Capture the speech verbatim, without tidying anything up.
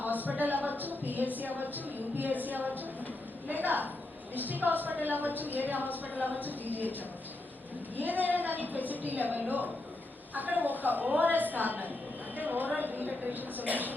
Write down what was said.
Hospital అవ్వచ్చు, PHC అవ్వచ్చు, UPHC అవ్వచ్చు, లేదా డిస్ట్రిక్ట్ హాస్పిటల్ అవ్వచ్చు, ఏరియా హాస్పిటల్ అవ్వచ్చు, జీజీహెచ్ అవ్వచ్చు, ఏదైనా కానీ ఫెసిలిటీ లెవెల్లో అక్కడ ఒక ఓఆర్ఎస్ కార్నర్, అంటే oral rehydration solution.